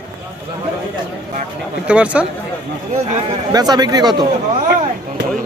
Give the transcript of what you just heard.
দেখতে পাচ্ছেন? বেচা বিক্রি কত?